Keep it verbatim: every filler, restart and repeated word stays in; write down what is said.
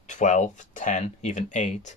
twelve, ten, even eight.